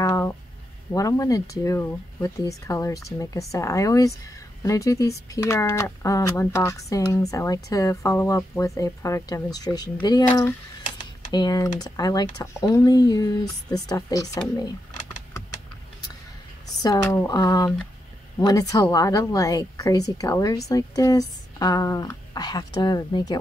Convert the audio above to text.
Out what I'm going to do with these colors to make a set. I always, when I do these PR unboxings, I like to follow up with a product demonstration video, and I like to only use the stuff they send me. So when it's a lot of like crazy colors like this, I have to make it